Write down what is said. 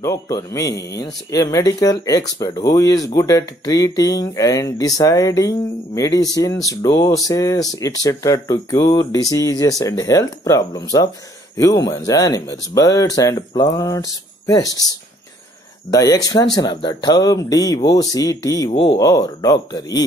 Doctor means a medical expert who is good at treating and deciding medicines, doses, etc. to cure diseases and health problems of humans, animals, birds and plants, pests. The expansion of the term DOCTOR, doctor,